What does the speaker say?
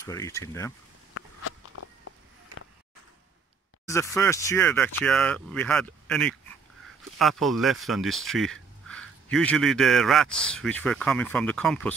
Were eating them. This is the first year that we had any apple left on this tree. Usually the rats which were coming from the compost.